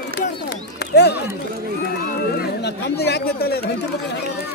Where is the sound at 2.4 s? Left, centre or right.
Left.